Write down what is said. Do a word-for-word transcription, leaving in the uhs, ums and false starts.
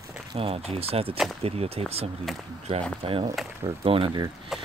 Oh, geez, I have to t- videotape somebody driving by or going under.